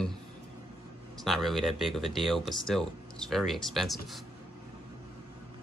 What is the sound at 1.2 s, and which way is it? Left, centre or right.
Speech, centre.